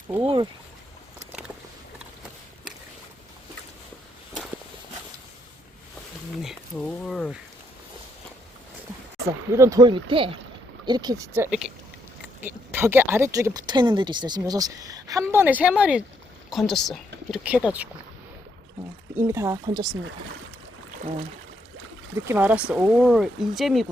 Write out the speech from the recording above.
올. 네, 올. 이런 돌 밑에 이렇게 진짜 이렇게 벽에 아래쪽에 붙어 있는 데도 있어요. 지금 여기서 한 번에 세 마리 건졌어. 이렇게 해가지고 이미 다 건졌습니다. 느낌 알았어. 올, 이재미구나.